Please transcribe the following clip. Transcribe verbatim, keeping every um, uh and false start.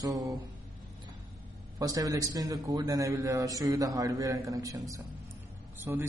So first I will explain the code, then I will uh, show you the hardware and connections. So this